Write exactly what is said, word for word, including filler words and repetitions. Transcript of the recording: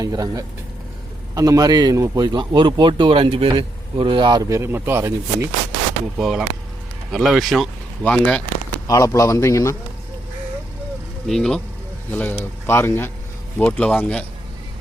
வாங்கிக்கிறாங்க. அந்த மாதிரி நம்ம போய்க்கலாம். ஒரு போட்டு ஒரு அஞ்சு பேர், ஒரு ஆறு பேர் மட்டும் அரேஞ்ச் பண்ணி நம்ம போகலாம். நல்ல விஷயம். வாங்க, ஆலப்புழா வந்தீங்கன்னா நீங்களும் இதில் பாருங்கள், போட்டில் வாங்க.